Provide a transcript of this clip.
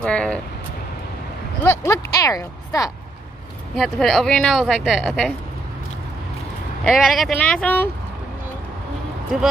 Look, look, Ariel, stop. You have to put it over your nose like that, okay? Everybody got their mask on?